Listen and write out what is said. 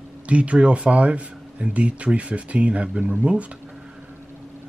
D305 and D315 have been removed.